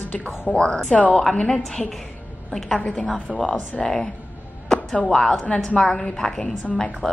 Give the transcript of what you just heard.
Decor. So I'm gonna take like everything off the walls today. So wild. And then tomorrow I'm gonna be packing some of my clothes.